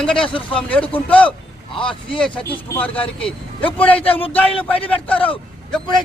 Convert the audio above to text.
వెంకటేశ్వర స్వామిని వేడుకుంటూ ఆ సిఐ సతీష్ కుమార్ గారికి ఎప్పుడైతే ముద్దాయిలు బయట పెడతారో, ఎప్పుడైతే.